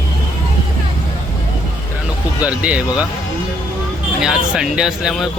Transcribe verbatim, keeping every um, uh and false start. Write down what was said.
मित्रांनो, खूप गर्दी आहे बघा आणि आज संडे असल्यामुळे.